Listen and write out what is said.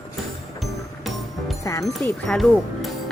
30 ค่ะลูก